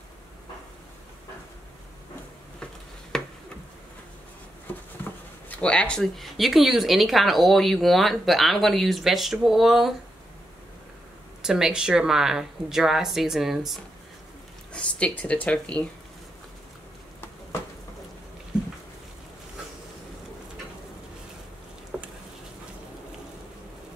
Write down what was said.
Well, actually, you can use any kind of oil you want, but I'm going to use vegetable oil to make sure my dry seasonings stick to the turkey.